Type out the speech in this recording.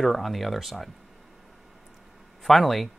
On the other side. Finally,